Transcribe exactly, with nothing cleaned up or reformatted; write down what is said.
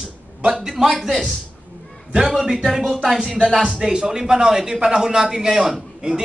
But mark this, there will be terrible times in the last days. Sa huling panahon, ito yung panahon natin ngayon. Hindi.